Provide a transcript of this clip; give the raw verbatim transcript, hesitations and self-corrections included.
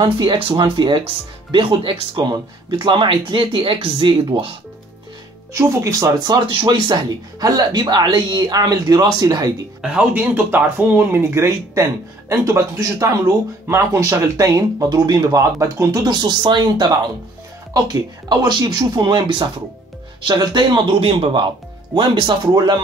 هون في x وهون في x، باخد x common، بيطلع معي ثلاثة x زائد واحد. شوفوا كيف صارت، صارت شوي سهلة. هلا بيبقى علي اعمل دراسة لهيدي. هودي أنتم بتعرفون من grade عشرة، أنتم بدكم تيجوا تعملوا معكم شغلتين مضروبين ببعض، بدكم تدرسوا ال sign تبعهم. Okay، أول شيء بشوفهم وين بيسافروا. شغلتين مضروبين ببعض، وين بيسافروا؟ لما.